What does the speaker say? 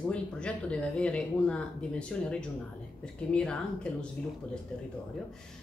Il progetto deve avere una dimensione regionale perché mira anche allo sviluppo del territorio.